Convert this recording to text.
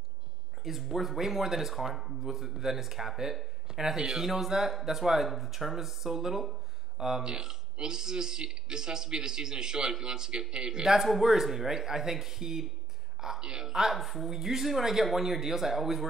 Is worth way more than his cap hit, and I think he knows that. That's why the term is so little. Yeah. Well, this has to be the season is short if he wants to get paid. Right? That's what worries me, right? I think he. Yeah. I usually when I get 1 year deals, I always worry.